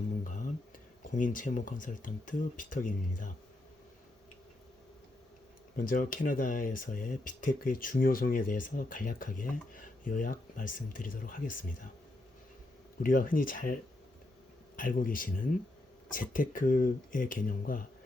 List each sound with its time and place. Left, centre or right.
0.3 s music: left
1.1 s speech: left
5.7 s speech: left
13.0 s speech: left
14.8 s speech: left